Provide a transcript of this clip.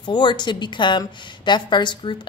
Forward to become that first group.